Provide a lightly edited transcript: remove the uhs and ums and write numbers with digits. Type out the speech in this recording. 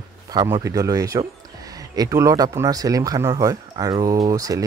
ফাৰ্মৰ ভিডিঅ' লৈ আহিছোঁ। এইটো লট আপোনাৰ চেলিম খানৰ হয় আৰু চেলিম।